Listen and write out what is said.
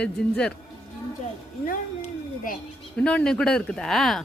Ginger. இன்னொன்று கூட இருக்குதா?